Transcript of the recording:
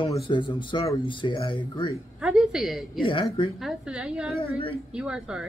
Someone says, I'm sorry, you say, I agree. I did say that. Yeah, I agree. I said that. Yeah, I agree. You are sorry.